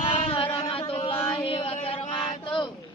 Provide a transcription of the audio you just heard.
Warahmatullahi wabarakatuh.